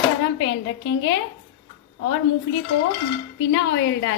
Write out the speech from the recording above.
पर हम पैन रखेंगे और मूंगफली को बिना ऑयल डाले।